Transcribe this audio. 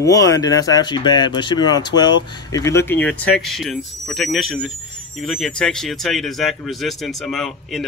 1, then that's actually bad, but it should be around 12. If you look in your tech sheets, for technicians, if you look at your tech sheet, it'll tell you the exact resistance amount in the